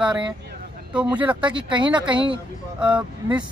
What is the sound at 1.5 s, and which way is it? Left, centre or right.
Speech, centre.